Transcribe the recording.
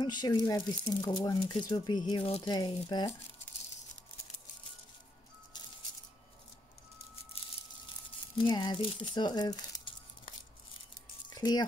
Won't show you every single one because we'll be here all day, but yeah, these are sort of clear.